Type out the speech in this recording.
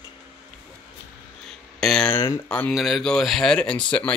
And I'm going to go ahead and set my